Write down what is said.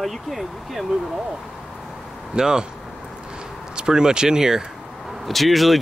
You can't move at all. No. It's pretty much in here. It's usually